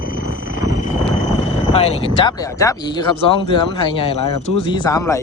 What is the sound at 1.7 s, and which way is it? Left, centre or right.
Speech, left.